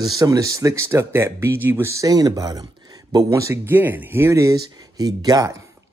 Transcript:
Some of the slick stuff that BG was saying about him. But once again, here it is. He got